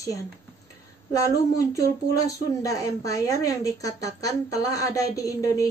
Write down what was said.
Lalu muncul pula Sunda Empire yang dikatakan telah ada di Indonesia.